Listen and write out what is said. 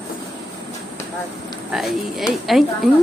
এই এই এই।